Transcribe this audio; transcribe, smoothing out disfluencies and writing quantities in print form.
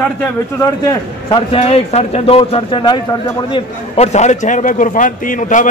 6.5 विचू 6.5, 6.5 1, 6.5 2, 6.5 2.5, 6.5 2.75 और 6.5 रुपये गुरफान 3 उठा।